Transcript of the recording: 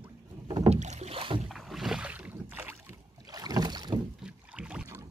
(no speech)